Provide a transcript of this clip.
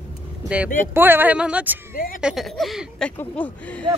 De pupú va a ser más noche. De pupú.